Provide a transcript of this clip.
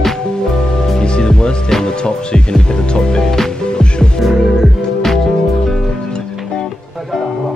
You see the words? They're on the top, so you can look at the top bit if you're not sure.